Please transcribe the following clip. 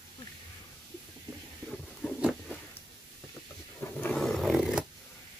(no speech)